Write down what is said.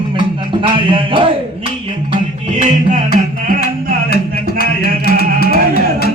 எந்த நாயகா, நீயும் மல்கி நடந்தால் எந்த நாயகா.